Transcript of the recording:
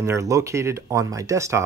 And they're located on my desktop.